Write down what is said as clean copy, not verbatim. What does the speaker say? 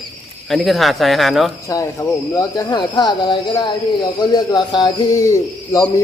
อันนี้คือถาดใส่อาหารเนาะ ใช่ครับผมเราจะหาถาดอะไรก็ได้พี่เราก็เลือกราคาที่เรามี